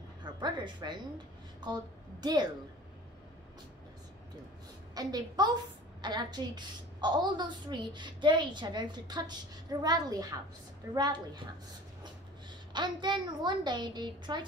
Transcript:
Her brother's friend called Dill. Yes, Dill. And they both, and actually all those three, dare each other to touch the Rattly house. The Rattly house. And then one day they tried